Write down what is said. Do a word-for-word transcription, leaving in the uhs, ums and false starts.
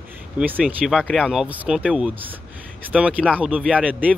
Que me incentiva a criar novos conteúdos. Estamos aqui na rodoviária de